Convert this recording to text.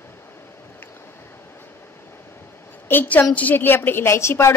1 ચમચી જેટલી આપણે ઇલાયચી પાવડર.